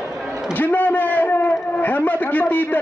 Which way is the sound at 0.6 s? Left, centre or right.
Left.